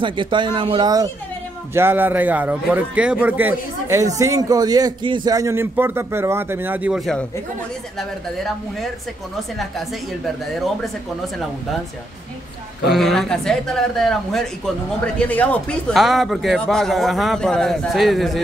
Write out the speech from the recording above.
Que están enamorados ya la regaron. ¿Por qué? Porque en 5, 10, 15 años no importa, pero van a terminar divorciados. Es como dicen, la verdadera mujer se conoce en la escasez y el verdadero hombre se conoce en la abundancia. Porque en la escasez está la verdadera mujer y cuando un hombre tiene, digamos, pisto. Ah, porque paga, ajá, para... Sí.